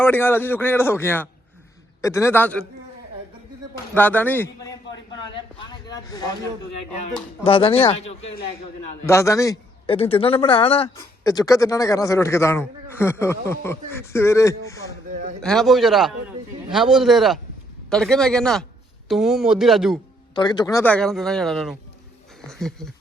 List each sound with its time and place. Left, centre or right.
0.0 s a man's voice: centre
3.9 s a man's voice: centre
20.3 s speech: centre